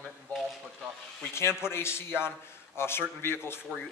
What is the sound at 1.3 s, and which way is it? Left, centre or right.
Speech, left.